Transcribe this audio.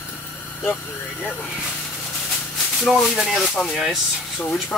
Yep, they're right here. We don't want to leave any of this on the ice, so we just